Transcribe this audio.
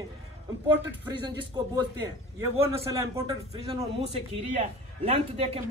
Imported फ्रीजन जिसको बोलते हैं, ये वो नस्ल है इम्पोर्टेड फ्रीजन और मुंह से खीरी है। लेंथ देखें।